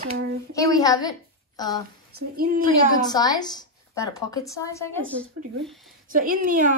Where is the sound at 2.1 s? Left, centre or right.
Right.